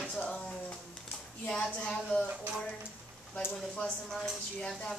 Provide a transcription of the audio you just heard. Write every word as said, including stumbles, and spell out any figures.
To um, you have to have the order, like when the plus and minus, you have to have.